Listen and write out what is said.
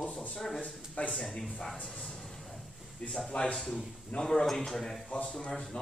Postal Service by sending faxes. Right? This applies to number of internet customers,